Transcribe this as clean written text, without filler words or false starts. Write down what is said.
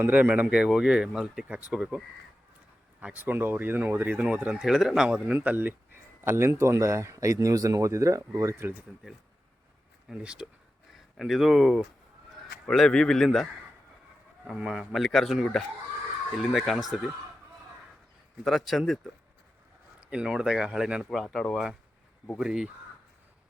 ಅಂದರೆ ಮೇಡಮ್ ಕೈಗೆ ಹೋಗಿ ಮೊದಲು ಟಿಕ್ ಹಾಕ್ಸ್ಕೋಬೇಕು. ಹಾಕ್ಸ್ಕೊಂಡು ಅವ್ರು ಇದನ್ನು ಓದ್ರಿ, ಇದನ್ನು ಓದ್ರಿ ಅಂತ ಹೇಳಿದ್ರೆ ನಾವು ಅದನ್ನ ನಿಂತು ಅಲ್ಲಿ ನಿಂತು ಒಂದು 5 ನ್ಯೂಸನ್ನು ಓದಿದ್ರೆ ಹುಡುಗರಿಗೆ ತಿಳಿತೈತೆ ಅಂತೇಳಿ. ಆ್ಯಂಡ್ ಇಷ್ಟು. ಆ್ಯಂಡ್ ಇದು ಒಳ್ಳೆ ವ್ಯೂ ಇಲ್ಲಿಂದ ನಮ್ಮ ಮಲ್ಲಿಕಾರ್ಜುನ ಗುಡ್ಡ ಇಲ್ಲಿಂದ ಕಾಣಿಸ್ತೈತಿ. ಒಂಥರ ಚಂದಿತ್ತು ಇಲ್ಲಿ ನೋಡಿದಾಗ, ಹಳೆ ನೆನಪುಗಳು, ಆಟ ಆಡುವ ಬುಗುರಿ.